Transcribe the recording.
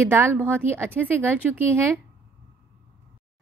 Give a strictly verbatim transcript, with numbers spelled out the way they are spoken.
ये दाल बहुत ही अच्छे से गल चुकी है।